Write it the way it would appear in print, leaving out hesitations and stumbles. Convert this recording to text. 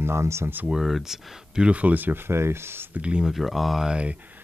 Nonsense words. Beautiful is your face, the gleam of your eye.